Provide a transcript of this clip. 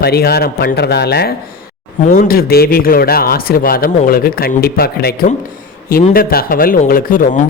பரிகாரம் பண்ணுறதால 3 தேவிகளோட ஆசீர்வாதம் உங்களுக்கு கண்டிப்பாக கிடைக்கும். இந்த தகவல் உங்களுக்கு ரொம்ப